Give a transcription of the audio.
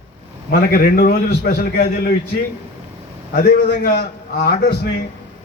మనకి 2 రోజులు special casual ఇచ్చి, అదేవిధంగా ఆ ఆర్డర్స్ని.